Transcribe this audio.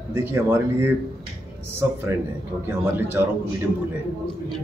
देखिए, हमारे लिए सब फ्रेंड हैं, क्योंकि हमारे लिए चारों मीडियम खुले हैं।